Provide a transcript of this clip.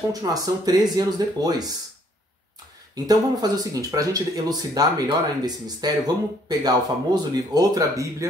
Continuação 13 anos depois. Então vamos fazer o seguinte, para a gente elucidar melhor ainda esse mistério, vamos pegar o famoso livro, outra Bíblia,